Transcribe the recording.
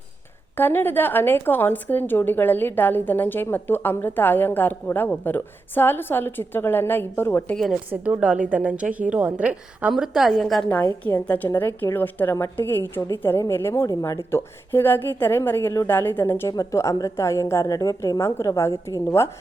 ಕನ್ನಡದ ಅನೇಕ ಆನ್ಸ್ಕ್ರೀನ್ ಜೋಡಿಗಳಲ್ಲಿ ಡಾಲಿ ಧನಂಜಯ್ ಮತ್ತು ಅಮೃತ ಅಯ್ಯಂಗಾರ್ ಕೂಡ ಒಬ್ಬರು. ಸಾಲು ಸಾಲು ಚಿತ್ರಗಳನ್ನು ಇಬ್ಬರು ಒಟ್ಟಿಗೆ ನಟಿಸಿದ್ದು, ಡಾಲಿ ಧನಂಜಯ್ ಹೀರೋ ಅಂದ್ರೆ ಅಮೃತ ಅಯ್ಯಂಗಾರ್ ನಾಯಕಿ ಅಂತ ಜನರೇ ಕೇಳುವಷ್ಟರ ಮಟ್ಟಿಗೆ ಈ ಜೋಡಿ ತೆರೆ ಮೇಲೆ ಮೋಡಿ ಮಾಡಿತ್ತು. ಹೀಗಾಗಿ ತೆರೆಮರೆಯಲ್ಲೂ ಡಾಲಿ ಧನಂಜಯ್ ಮತ್ತು ಅಮೃತ ಅಯ್ಯಂಗಾರ್ ನಡುವೆ ಪ್ರೇಮಾಂಕುರವಾಗಿತ್ತು ಎನ್ನುವ.